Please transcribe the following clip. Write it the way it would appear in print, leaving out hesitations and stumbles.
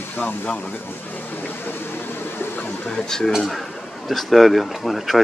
Calm down a little compared to just earlier when I tried.